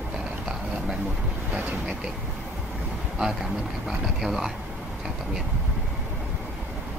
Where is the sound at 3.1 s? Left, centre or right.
Centre.